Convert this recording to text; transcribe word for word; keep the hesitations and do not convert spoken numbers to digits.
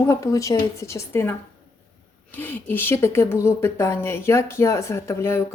Виходить, частина. І ще таке було питання, як я заготовляю.